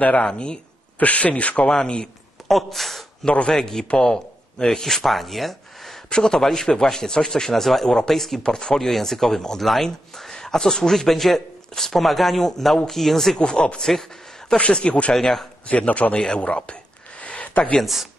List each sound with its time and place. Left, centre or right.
0.2 s a man's voice: left
0.9 s speech: left
1.7 s a man's voice: left
2.4 s speech: centre
3.3 s a man's voice: left
3.5 s a man's voice: centre
6.0 s a man's voice: centre
8.4 s a man's voice: centre
8.7 s a man's voice: centre
12.0 s speech: centre
13.4 s a man's voice: left
15.1 s speech: centre
15.6 s a man's voice: left
17.4 s a sound: left